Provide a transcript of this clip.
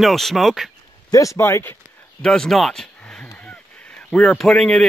No smoke. This bike does not. We are putting it